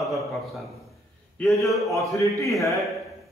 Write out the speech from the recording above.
Other person. ये जो authority है।